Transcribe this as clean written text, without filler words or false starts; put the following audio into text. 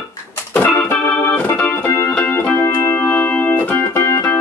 (no speech)